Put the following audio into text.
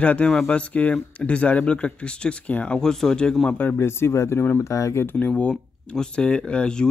आते हैं हमारे पास के डिज़ायरेबल करेक्टरिस्टिक्स क्या हैं। आप खुद सोचे कि हमारे पास एब्रेसिव है तो उन्होंने बताया कि तूने वो उससे यूज़।